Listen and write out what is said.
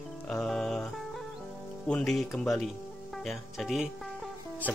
undi kembali ya. Jadi.